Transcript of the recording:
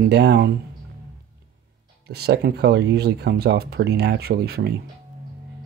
Down, the second color usually comes off pretty naturally for me.